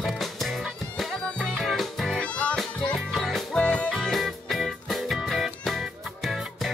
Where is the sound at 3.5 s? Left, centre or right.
Centre.